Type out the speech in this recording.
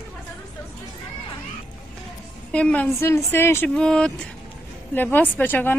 این منزل سه‌ش بود، لباس بچگانه.